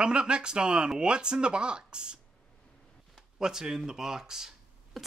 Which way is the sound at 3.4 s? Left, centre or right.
Centre.